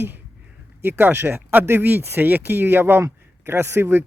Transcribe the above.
І каже: а дивіться, який я вам красивий.